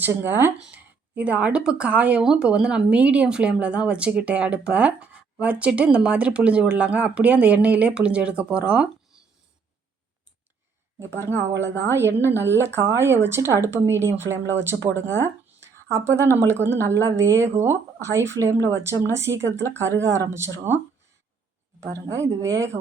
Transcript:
வச்சுங்க. இது அடுப்பு காயவும் இப்போ வந்து நான் மீடியம் ஃப்ளேமில் தான் வச்சுக்கிட்டேன். அடுப்பை வச்சுட்டு இந்த மாதிரி புழிஞ்சு விடலாங்க. அப்படியே அந்த எண்ணெயிலே புழிஞ்சு எடுக்க போகிறோம். இங்கே பாருங்கள், அவ்வளோதான். எண்ணெய் நல்லா காய வச்சுட்டு அடுப்பை மீடியம் ஃப்ளேமில் வச்சு போடுங்க. அப்போ தான் நம்மளுக்கு வந்து நல்லா வேகும். ஹை ஃப்ளேமில் வச்சோம்னா சீக்கிரத்தில் கருக ஆரம்பிச்சிரும். பாருங்கள், இது வேக.